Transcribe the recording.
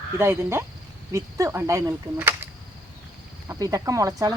ഇതാ ഇതിന്റെ വിത്ത് ഉണ്ടായി നിൽക്കുന്നു. അപ്പോൾ ഇതൊക്കെ മുളച്ചാൽ.